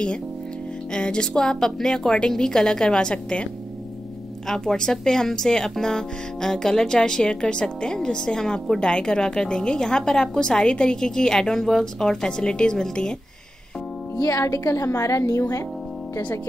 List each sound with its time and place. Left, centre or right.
0.9 s speech: centre
4.5 s speech: centre
14.1 s speech: left